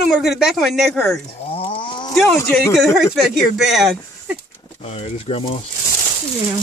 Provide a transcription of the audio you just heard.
No more because the back of my neck hurts. Don't, Jenny, because it hurts back here bad. All right, this grandma's. Yeah.